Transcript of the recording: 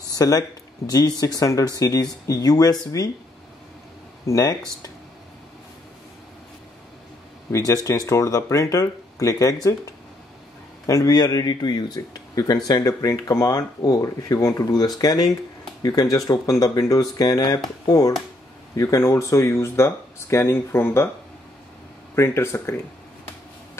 Select G600 series USB. Next. We just installed the printer, click exit, and we are ready to use it. You can send a print command, or if you want to do the scanning, you can just open the Windows Scan app, or you can also use the scanning from the printer screen.